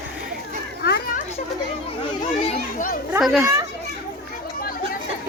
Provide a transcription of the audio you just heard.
सगळं.